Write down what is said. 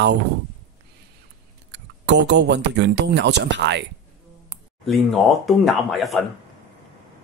個個運動員都咬獎牌，連我都咬埋一份。